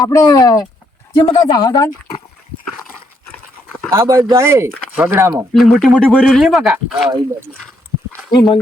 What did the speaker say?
આપણે જે મકા જાવા તાન? આ બાજુ જાય વગડામાં. પેલી મોટી મોટી બોરી રહી મકા. હા, એ બાજુ. એ.